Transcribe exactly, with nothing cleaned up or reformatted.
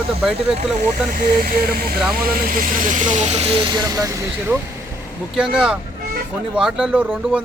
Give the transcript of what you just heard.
బయట వ్యక్తుల ఓట్లను క్రియేట్ చేయడము, గ్రామాల నుంచి వచ్చిన వ్యక్తుల ఓట్లు క్రియేట్ చేయడం లాంటివి చేశారు. ముఖ్యంగా కొన్ని వార్డులలో రెండు వందల.